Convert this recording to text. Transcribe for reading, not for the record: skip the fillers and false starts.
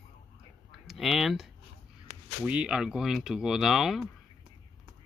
And we are going to go down.